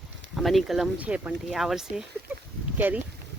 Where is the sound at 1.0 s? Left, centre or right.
Centre.